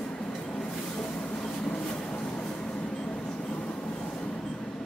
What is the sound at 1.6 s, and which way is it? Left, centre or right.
Vehicle, left.